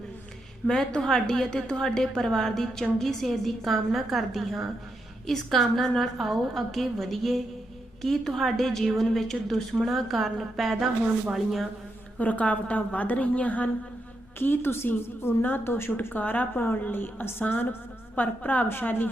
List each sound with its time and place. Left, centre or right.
0.7 s a woman's voice: centre
12.2 s a woman's voice: left
14.3 s a woman's voice: left